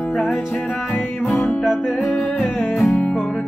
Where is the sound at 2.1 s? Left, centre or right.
Centre.